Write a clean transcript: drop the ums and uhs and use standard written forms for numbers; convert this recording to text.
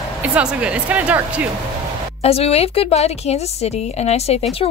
It's not so good. It's kind of dark too. As we wave goodbye to Kansas City, and I say thanks for